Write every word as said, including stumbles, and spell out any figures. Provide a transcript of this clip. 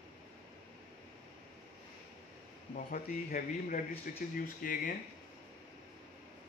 बहुत ही heavy embroidery stitches use किए गए हैं।